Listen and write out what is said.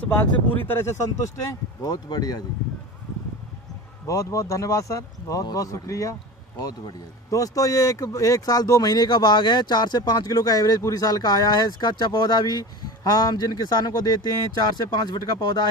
इस बाग से पूरी तरह से संतुष्ट हैं? बहुत बढ़िया जी। बहुत बहुत धन्यवाद सर, बहुत बहुत शुक्रिया। बहुत बढ़िया। दोस्तों ये एक साल 2 महीने का बाग है, 4 से 5 किलो का एवरेज पूरी साल का आया है। इसका अच्छा पौधा भी हम जिन किसानों को देते हैं 4 से 5 फीट का पौधा।